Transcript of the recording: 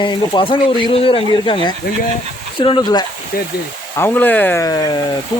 எங்கள் பசங்க ஒரு 20 பேர் அங்கே இருக்காங்க. எங்க? ஸ்ரீவைகுண்டத்தில். சரி சரி. அவங்கள.